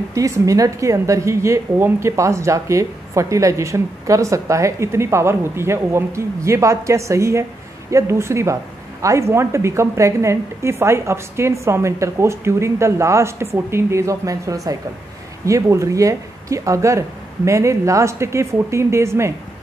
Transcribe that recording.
30 minute के अंदर ही ये ओवम के पास जाके फर्टिलाइजेशन कर सकता है, इतनी पावर होती है ओवम की। ये बात क्या सही है? या दूसरी बात, I won't become pregnant if I abstain from intercourse during the last 14 days of menstrual cycle. ये बोल रही है कि अगर मैंने लास्ट के 14 डेज में